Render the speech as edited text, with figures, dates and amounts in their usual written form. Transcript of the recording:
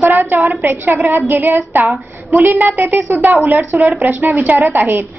शंकरराव चव्हाण प्रेक्षागृहात गेले असता मुलींना तेथे सुद्धा उलटसुलट प्रश्न विचारत आहेत.